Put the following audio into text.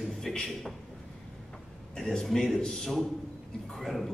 Fiction and has made it so incredibly.